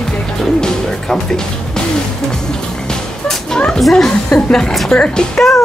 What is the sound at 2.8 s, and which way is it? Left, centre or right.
Music, centre.